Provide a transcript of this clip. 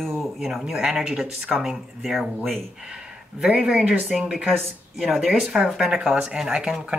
You know, new energy that's coming their way. Very, very interesting because, you know, there is Five of Pentacles, and I can